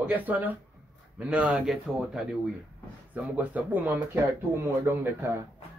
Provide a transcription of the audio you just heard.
But guess what now? Me nah get out of the way. So I go so boom and I carry two more down the car.